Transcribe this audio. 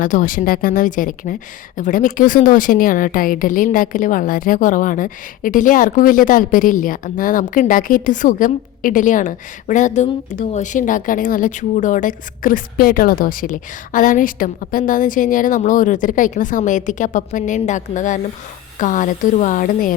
ദോശ ഉണ്ടാക്കാമെന്നാണ് വിചാരിക്കണേ. ഇവിടെ മിക്ക ദിവസവും ദോശ തന്നെയാണ് കേട്ടോ. ഇഡലി ഉണ്ടാക്കൽ വളരെ കുറവാണ്. ഇഡലി ആർക്കും വലിയ താല്പര്യമില്ല. എന്നാൽ നമുക്ക് ഉണ്ടാക്കിയ ഏറ്റവും സുഖം ഇഡലിയാണ്. ഇവിടെ അതും ദോശ ഉണ്ടാക്കുകയാണെങ്കിൽ നല്ല ചൂടോടെ ക്രിസ്പി ആയിട്ടുള്ള ദോശയില്ലേ, അതാണ് ഇഷ്ടം. അപ്പോൾ എന്താണെന്ന് വെച്ച് കഴിഞ്ഞാൽ നമ്മൾ ഓരോരുത്തർ കഴിക്കുന്ന സമയത്തേക്ക് അപ്പം തന്നെ ഉണ്ടാക്കുന്ന കാരണം കാലത്ത് ഒരുപാട് നേരം.